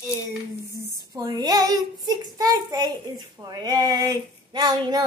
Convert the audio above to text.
Is 48. 6 times 8 is 48. Now you know.